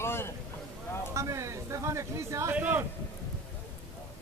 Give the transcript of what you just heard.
Πάμε, Στέφανε, κλείσε, άστον!